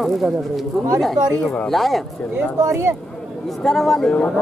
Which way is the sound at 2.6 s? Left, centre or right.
Right.